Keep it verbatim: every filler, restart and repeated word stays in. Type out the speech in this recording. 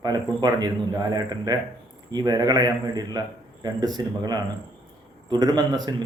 പലപ്പോഴും പറഞ്ഞിരുന്നു, ലാലേട്ടന്റെ ഈ വില കളയാൻ വേണ്ടിയിട്ടുള്ള രണ്ട് സിനിമകളാണ് തുടരുമെന്ന സിനിമ.